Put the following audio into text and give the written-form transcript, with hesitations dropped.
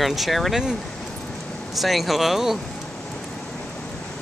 On Sheridan, saying hello.